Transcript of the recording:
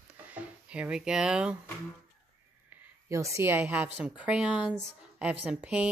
Here we go. You'll see I have some crayons, I have some paint.